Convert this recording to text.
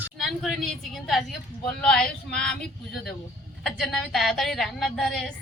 স্নান করে নিয়েছি, কিন্তু আজকে বললো আয়ুষ মা আমি পুজো দেবো, তার জন্য আমি তাড়াতাড়ি রান্নার ধারে।